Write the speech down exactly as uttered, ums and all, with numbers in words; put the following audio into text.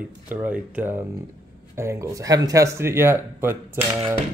The right um, angles. I haven't tested it yet, but uh,